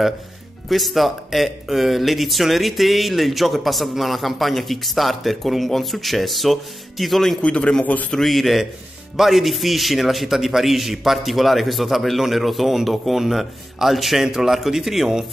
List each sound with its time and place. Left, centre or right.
0.7 s a man's voice: centre
7.4 s a man's voice: left
7.8 s a man's voice: left
8.1 s a man's voice: centre